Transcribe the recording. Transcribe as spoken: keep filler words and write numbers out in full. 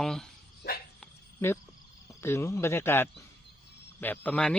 นึกถึงบรรยากาศ แบบประมาณนี้.